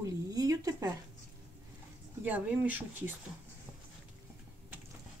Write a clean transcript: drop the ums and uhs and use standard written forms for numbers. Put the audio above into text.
Олією тепер я вимішу тісто.